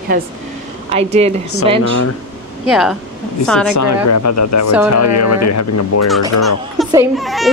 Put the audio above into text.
Because I did Sonar. Yeah. You said sonograph. I thought that would tell you whether you're having a boy or a girl. Same.